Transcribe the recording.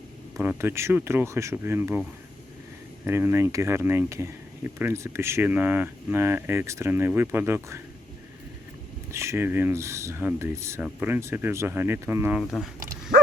Проточу трохи, щоб він був рівненький, гарненький. І, в принципі, ще на екстрений випадок ще він згодиться. В принципі, взагалі-то надо.